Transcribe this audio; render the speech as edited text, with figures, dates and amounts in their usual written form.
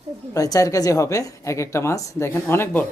প্রায় 4 কেজি হবে এক একটা মাছ। দেখেন অনেক বড়।